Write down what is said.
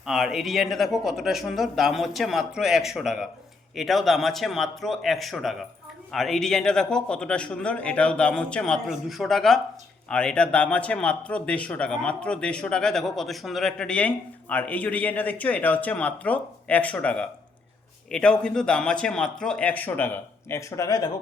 আর এই ডিজাইনটা দেখো কতটা সুন্দর, দাম হচ্ছে মাত্র 100 টাকা। এটাও দাম আছে মাত্র 100 টাকা। আর এই ডিজাইনটা দেখো কতটা সুন্দর, এটাও দাম হচ্ছে মাত্র 200 টাকা। আর এটার দাম আছে মাত্র 150 টাকা। মাত্র 150 টাকায় দেখো কত সুন্দর একটা ডিজাইন। আর এই যে ডিজাইনটা দেখছো, এটা হচ্ছে মাত্র 100 টাকা। এটাও কিন্তু দাম আছে মাত্র 100 টাকা। 100 টাকায় দেখো।